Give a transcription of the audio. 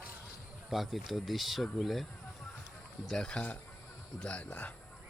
প্রাকৃতিক দৃশ্যগুলো দেখা যায় না।